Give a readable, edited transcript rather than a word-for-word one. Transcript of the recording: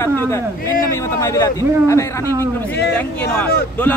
මෙන්න මේව තමයි වෙලා තියෙන්නේ. හැබැයි රනිල් වික්‍රමසිංහ දැන් කියනවා ඩොලර්.